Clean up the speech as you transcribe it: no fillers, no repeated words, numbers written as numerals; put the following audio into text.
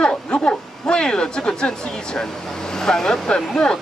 如果为了这个政治议程，反而本末。